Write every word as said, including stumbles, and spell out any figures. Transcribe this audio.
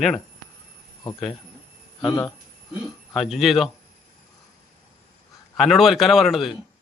തന്നെയാണ്. ഓക്കെ, അതെന്താ അർജുൻ ചെയ്തോ? എന്നോട് വലിക്കാനാ പറയണത്.